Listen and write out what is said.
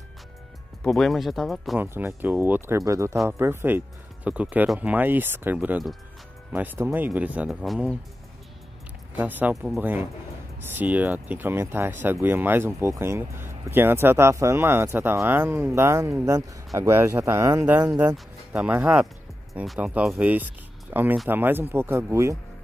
O problema já tava pronto, né? Que o outro carburador tava perfeito. Só que eu quero arrumar esse carburador. Mas tamo aí, gurizada. Vamos caçar o problema. Se eu tenho que aumentar essa agulha mais um pouco ainda. Porque antes ela tava falando, mas antes ela tava andando, andando. Agora ela já tá andando, andando. Tá mais rápido. Então talvez aumentar mais um pouco a agulha.